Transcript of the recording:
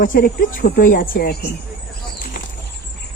বছর একটু ছোটই আছে এখন।